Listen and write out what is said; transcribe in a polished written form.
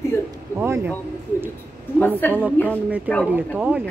Olha, como colocando meteorito, olha.